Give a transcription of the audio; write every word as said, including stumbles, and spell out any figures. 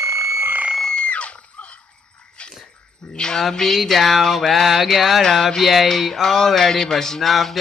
Let me down, back get up, yeah, already brushing off.